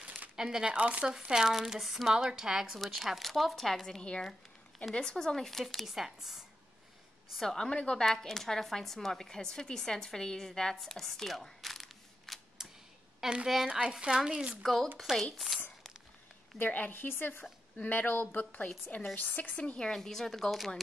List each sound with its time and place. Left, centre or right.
0.4 s speech: centre
0.7 s speech: right
1.3 s a woman's voice: centre
4.2 s a sound: centre
4.9 s a woman's voice: centre
7.3 s speech: centre
12.6 s a sound: centre
13.2 s a woman's voice: centre
13.7 s speech: centre
14.6 s a woman's voice: centre
16.5 s a woman's voice: left
17.4 s a woman's voice: left
19.9 s a woman's voice: centre